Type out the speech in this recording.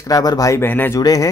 Subscriber भाई बहनें जुड़े हैं।